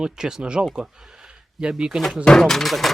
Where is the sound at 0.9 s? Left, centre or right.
Centre.